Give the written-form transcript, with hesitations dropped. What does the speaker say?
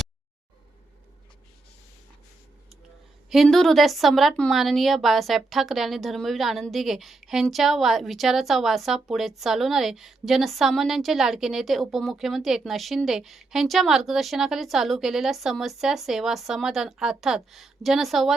हिंदू हृदय सम्राट माननीय बाळासाहेब ठाकरे आणि धर्मवीर आनंद दिघे यांच्या विचाराचा वारसा पुढे चालवणारे जनसामान्यांचे लाडके नेते उपमुख्यमंत्री एकनाथ शिंदे यांच्या मार्गदर्शनाखाली चालू केलेल्या समस्या सेवा समाधान अर्थात जनसंवाद.